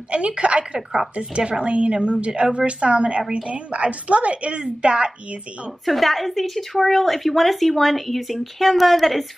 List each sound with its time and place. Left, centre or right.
0.1 s speech: right
3.7 s speech: right
5.9 s speech: centre